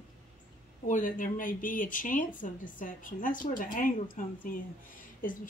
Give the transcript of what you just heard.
Or that there may be a chance of deception. That's where the anger comes in, is